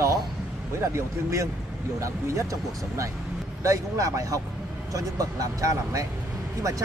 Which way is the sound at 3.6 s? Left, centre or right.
Right.